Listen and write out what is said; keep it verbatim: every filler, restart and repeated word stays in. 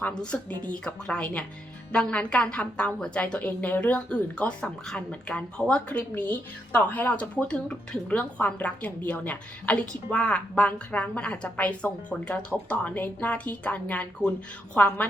ความรู้สึกดีๆ กับใครเนี่ย ดังนั้นการทำตามหัวใจตัวเองในเรื่องอื่นก็สำคัญเหมือนกัน เพราะว่าคลิปนี้ต่อให้เราจะพูดถึงถึงเรื่องความรักอย่างเดียวเนี่ยอลิคิดว่าบางครั้งมันอาจจะไปส่งผลกระทบต่อในหน้าที่การงานคุณ ความมั่น